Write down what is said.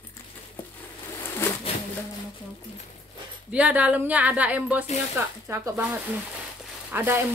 Yang udah lama aku. Dia dalamnya ada embossnya Kak, cakep banget nih. Ada.